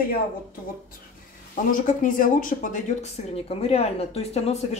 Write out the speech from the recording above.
Я вот оно же как нельзя лучше подойдет к сырникам. И реально, то есть оно совершенно.